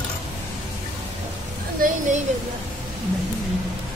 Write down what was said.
نہیں، نہیں ویہندا۔